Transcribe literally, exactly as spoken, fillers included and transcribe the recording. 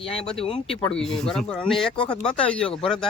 અહીંયા બધી ઉમટી પડવી જોઈએ, બરાબર? અને એક વખત બતાવી દો કે ભરત.